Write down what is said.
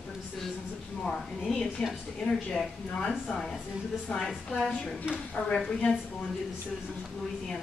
For the citizens of tomorrow, and any attempts to interject non-science into the science classroom are reprehensible and do the citizens of Louisiana